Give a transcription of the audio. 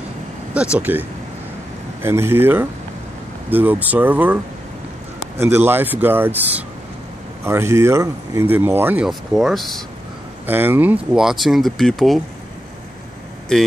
That's okay. And here, the observer and the lifeguards are here in the morning, of course, and watching the people.